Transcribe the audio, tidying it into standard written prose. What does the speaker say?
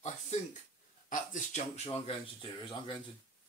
I think at this juncture I'm going to do is I'm going to